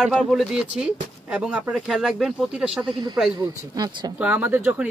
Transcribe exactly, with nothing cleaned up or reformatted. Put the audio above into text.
বারবার বলে দিয়েছি এবং আপনারা খেয়াল রাখবেন প্রতিটার সাথে কিন্তু প্রাইস বলছি। আচ্ছা, তো আমাদের যখন।